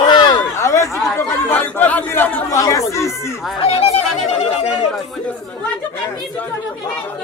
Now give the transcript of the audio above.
Hawezi kutoka nyumbani kwetu bila kutuaga sisi. Watupe vipi tuondoke naye.